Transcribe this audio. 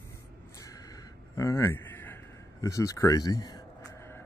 All right, this is crazy.